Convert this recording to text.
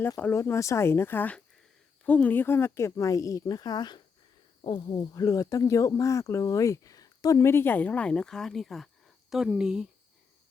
แล้วก็เอารถมาใส่นะคะ พรุ่งนี้ค่อยมาเก็บใหม่อีกนะคะ โอ้โห เหลือตั้งเยอะมากเลย ต้นไม่ได้ใหญ่เท่าไหร่นะคะ นี่ค่ะ ต้นนี้